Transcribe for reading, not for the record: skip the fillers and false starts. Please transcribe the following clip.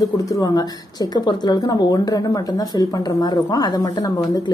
கொடுத்துருவாங்க. செக்கை பொறுத்தளவுக்கு நம்ம 1-2 மட்டும்தான் ஃபில் பண்ணுற மாதிரி இருக்கும். அதை மட்டும் நம்ம வந்து